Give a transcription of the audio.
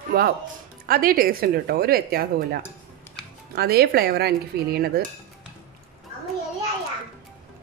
വാവ്, അതേ ടേസ്റ്റ് ഉണ്ട് കേട്ടോ, ഒരു വ്യത്യാസവുമില്ല. അതേ ഫ്ലേവറാണ് എനിക്ക് ഫീൽ ചെയ്യണത്.